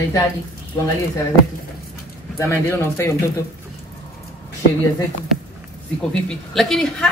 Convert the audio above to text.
Tunahitaji tuangalie sera zetu za maendeleo na ustawi wa mtoto, sheria zetu ziko vipi, lakini.